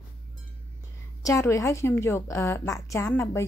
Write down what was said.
ចារួចហើយខ្ញុំយកដាក់ចានដើម្បី